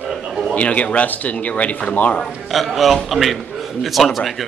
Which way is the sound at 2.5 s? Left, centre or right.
Centre.